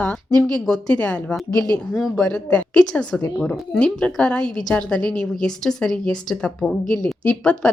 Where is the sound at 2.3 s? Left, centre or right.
Centre.